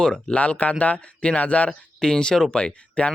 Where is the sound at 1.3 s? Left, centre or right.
Left.